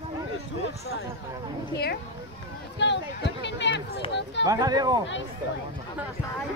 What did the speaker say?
Here. Let's go. They're pinned back. Let's go. Baja, Diego. Nice.